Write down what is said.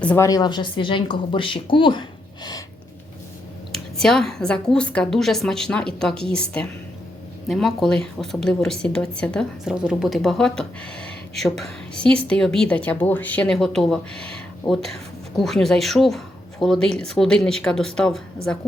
Зварила вже свіженького борщику. Ця закуска дуже смачна і так їсти. Нема коли особливо розсідатися, да? Зразу роботи багато, щоб сісти і обідати, або ще не готово. От в кухню зайшов, з холодильничка достав закуску.